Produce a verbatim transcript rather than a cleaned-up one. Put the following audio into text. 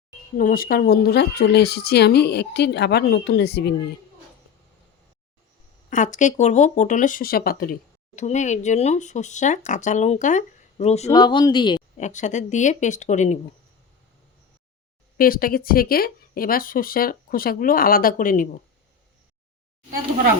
নমস্কার বন্ধুরা, চলে এসেছি আমি একটি আবার নতুন রেসিপি নিয়ে। আজকে করব পটলের শসা পাতুরি। প্রথমে এর জন্য সর্ষা, কাঁচা লঙ্কা, রসুন, লবণ দিয়ে একসাথে দিয়ে পেস্ট করে নিব। পেস্টটাকে ছেঁকে এবার সর্ষের খোসাগুলো আলাদা করে নিব। ধরাবো।